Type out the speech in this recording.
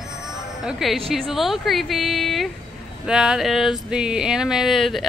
Okay, she's a little creepy. That is the animated